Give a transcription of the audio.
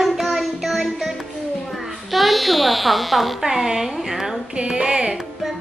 ต้นถั่ว ต้นถั่วของป๋องแปงโอเค